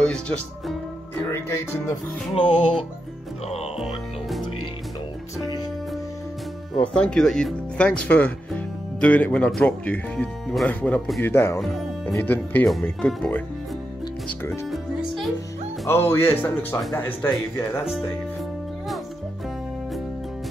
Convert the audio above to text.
He's just irrigating the floor. Oh, naughty, naughty. Well, thank you thanks for doing it when I dropped you, when I put you down, and you didn't pee on me. Good boy. That's good. This Dave? Oh yes, that looks like that is Dave. Yeah, that's Dave.